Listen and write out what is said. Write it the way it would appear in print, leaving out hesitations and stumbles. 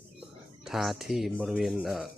ทาที่บริเวณ